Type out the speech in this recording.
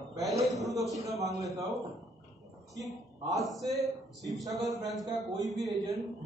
पहले गुरु दक्षिणा मांग लेता हूँ कि आज से शिवसागर ब्रांच का कोई भी एजेंट।